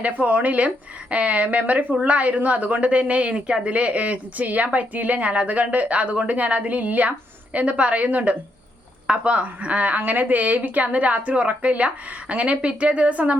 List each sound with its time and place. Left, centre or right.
0.0 s speech: right